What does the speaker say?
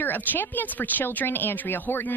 Of Champions for Children, Andrea Horton.